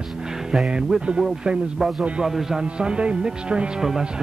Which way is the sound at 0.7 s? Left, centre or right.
Centre.